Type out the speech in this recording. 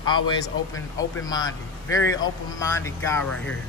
Always open-minded. Very open-minded guy right here.